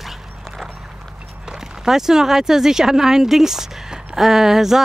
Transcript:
Weißt du noch, als er sich an ein Dings Seil